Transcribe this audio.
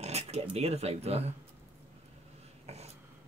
Getting bigger, the flamethrower. Yeah.